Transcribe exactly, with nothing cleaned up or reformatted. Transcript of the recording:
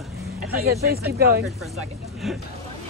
She said, please keep going. For a second.